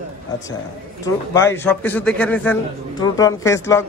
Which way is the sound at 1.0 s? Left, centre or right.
Centre.